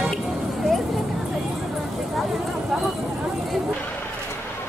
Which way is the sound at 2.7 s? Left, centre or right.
Centre.